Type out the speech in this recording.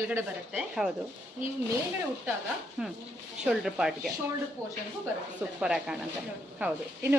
ಕೆಳಗಡೆ ಬರುತ್ತೆ. ಹೌದು. ನೀವು ಮೇಲ್ಗಡೆ ಉಟ್ಟಾಗ ಶೋಲ್ಡರ್ ಪಾರ್ಟ್ಗೆ, ಶೋಲ್ಡರ್ ಪೋರ್ಷನ್ಗೂ ಬರುತ್ತೆ. ಸೂಪರ್ ಆಗಿ ಕಾಣುತ್ತೆ. ಹೌದು. ಇನ್ನು.